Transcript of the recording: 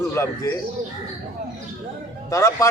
শুনলাম যে তারা।